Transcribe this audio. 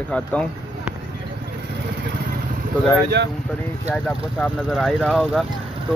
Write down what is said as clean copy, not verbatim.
दिखाता हूँ। तो गाइस तो नहीं शायद आपको साफ नज़र आ ही रहा होगा। तो।